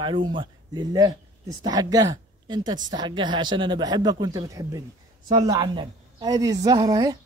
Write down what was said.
معلومة لله تستحقها، انت تستحقها عشان أنا بحبك وانت بتحبني. صلى على النبي. ادي الزهرة اهي.